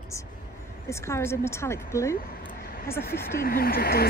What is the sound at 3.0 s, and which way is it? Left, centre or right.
Speech, left.